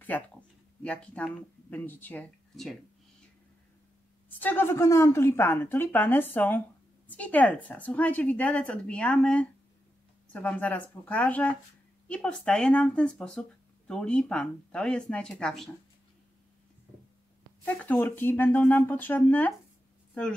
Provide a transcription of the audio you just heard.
Kwiatków, jaki tam będziecie chcieli. Z czego wykonałam tulipany? Tulipany są z widelca. Słuchajcie, widelec odbijamy, co Wam zaraz pokażę, i powstaje nam w ten sposób tulipan. To jest najciekawsze. Tekturki będą nam potrzebne. To już